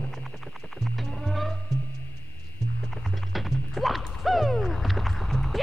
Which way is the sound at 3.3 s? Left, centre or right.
Centre.